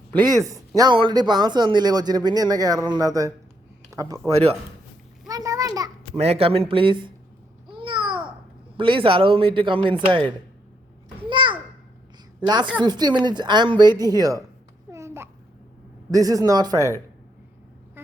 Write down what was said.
Please, ഞാൻ already pass തന്നില്ലേ കൊച്ചിന്, പിന്നെ എന്നെ കയറണ്ടാത്ത? അപ്പം വരുക. വേണ്ട, വേണ്ട. May come in, please? No. Please allow me to come inside. No. Last 50 minutes I am waiting here. വേണ്ട. This is not fair.